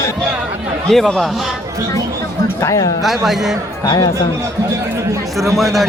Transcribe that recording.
ये बाबा, काय? काय पाहिजे? काय असं? सुरमई.